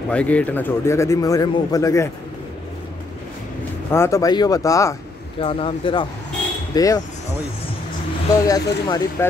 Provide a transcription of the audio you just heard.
भाई गेट ना छोड़ दिया कभी मेरे मुंह पर लगे। हाँ तो भाई यो बता क्या नाम तेरा? देव। हाँ भाई। तो जैसे कि हमारी।